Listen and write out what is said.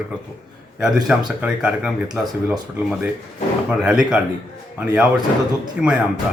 करतो. या दिवशी आम्ही सकाळी कार्यक्रम घेतला सिव्हिल हॉस्पिटलमध्ये, आपण रॅली काढली आणि या वर्षाचा जो थीम आहे आमचा.